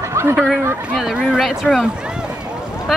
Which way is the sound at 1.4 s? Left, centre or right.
Centre.